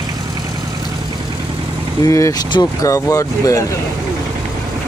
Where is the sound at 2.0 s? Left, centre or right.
Left.